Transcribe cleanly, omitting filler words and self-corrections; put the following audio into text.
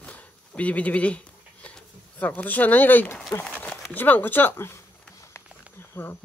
ビリビリビリ。さあ、今年は何が一番こちら。